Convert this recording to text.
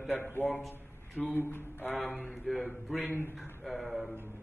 That want to bring.